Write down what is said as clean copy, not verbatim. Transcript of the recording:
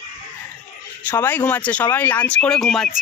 সবাই ঘুমাচ্ছে, সবাই লাঞ্চ করে ঘুমাচ্ছে।